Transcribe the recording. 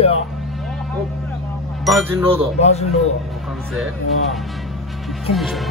バージンロード。バージンロード。完成。一本道。